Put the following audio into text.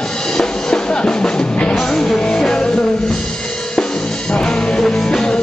100 skeletons, 100 skeletons.